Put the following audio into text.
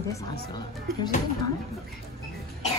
This. Yours isn't hot? Okay.